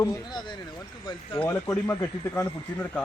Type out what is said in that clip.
ഓലക്കൊടിമ കെട്ടിട്ട് പിടിച്ചിരുന്ന.